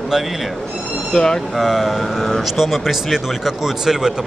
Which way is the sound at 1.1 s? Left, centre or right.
Centre.